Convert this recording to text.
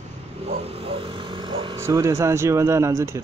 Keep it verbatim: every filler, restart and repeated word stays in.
十五点三十七分，在楠梓铁。